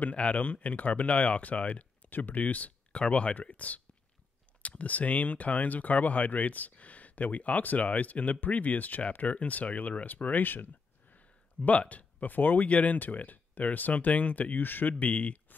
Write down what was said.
Atom and carbon dioxide to produce carbohydrates. The same kinds of carbohydrates that we oxidized in the previous chapter in cellular respiration. But before we get into it, there is something that you should be